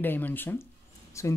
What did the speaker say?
Dimension. So in